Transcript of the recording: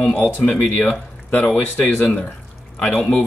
Ultimate Media. That always stays in there. I don't move.